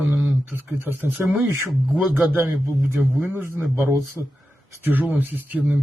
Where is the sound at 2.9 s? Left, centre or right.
Right.